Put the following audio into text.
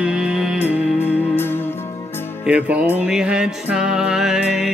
If only I had time.